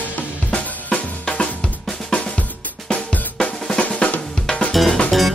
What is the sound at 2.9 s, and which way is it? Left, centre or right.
Drum, centre.